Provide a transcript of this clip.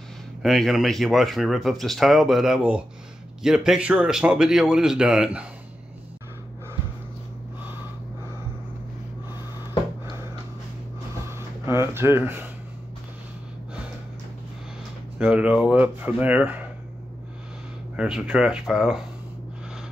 I ain't gonna make you watch me rip up this tile, but I will get a picture or a small video when it's done. Right there. Got it all up from there. There's the trash pile.